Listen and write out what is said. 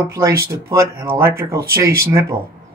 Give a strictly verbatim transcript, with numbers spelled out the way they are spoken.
Place to put an electrical chase nipple.